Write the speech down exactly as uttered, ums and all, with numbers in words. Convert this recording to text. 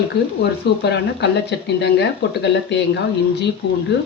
ஒரு சூப்பரான கடல சட்னி தாங்க. பொட்டுக்கடலை, தேங்காய், இஞ்சி, பூண்டு.